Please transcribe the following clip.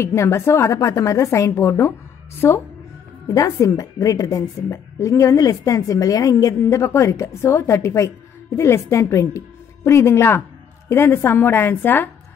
Big number. So அதை பார்த்த மாதிரி தான் சைன் போடணும். ஸோ இதான் simple, greater than simple. இங்கே வந்து less than simple, ஏன்னா இங்கே இந்த பக்கம் இருக்குது. ஸோ 35, இது லெஸ் தேன் 20. புரியுதுங்களா? இதான் இந்த சம்மோட ஆன்சர்.